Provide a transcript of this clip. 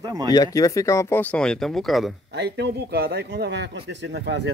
Tamanho, né? E aqui vai ficar uma porção aí, tem um bocado. Aí tem um bocado, aí quando vai acontecer, nós fazer.